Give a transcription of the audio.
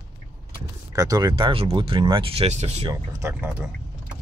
Которые также будут принимать участие в съемках. Так надо.